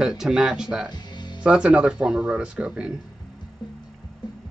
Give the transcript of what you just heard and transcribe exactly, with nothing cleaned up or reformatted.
To, to match that. So that's another form of rotoscoping.